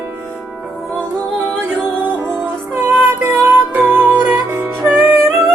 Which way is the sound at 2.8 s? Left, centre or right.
Right.